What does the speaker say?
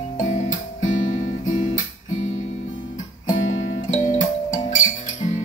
(no speech)